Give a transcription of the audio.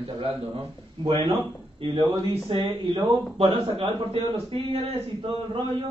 Hablando, ¿no? Bueno, y luego dice, y luego, bueno, se acaba el partido de los Tigres y todo el rollo.